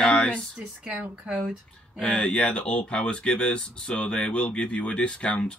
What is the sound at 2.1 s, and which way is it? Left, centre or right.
Speech, left.